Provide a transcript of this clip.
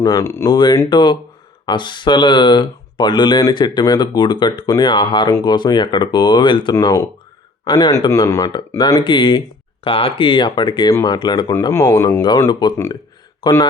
నువ్వేంటో అస్సలు పళ్ళు లేని చెట్టు మీద గూడు కట్టుకుని ఆహారం కోసం ఎక్కడికో వెళ్తున్నావు అని అంటుందన్నమాట. దానికి కాకి అప్పటికేం మాట్లాడకుండా మౌనంగా ఉండిపోతుంది. కొన్నాళ్ళ.